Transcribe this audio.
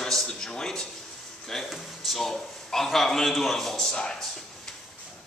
The joint. Okay, so I'm going to do it on both sides.